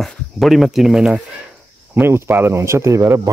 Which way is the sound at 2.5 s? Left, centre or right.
Right.